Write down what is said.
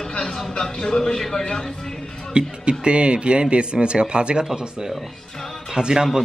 이때 비하인드 했으면 제가 바지가 터졌어요. 바지를 한번.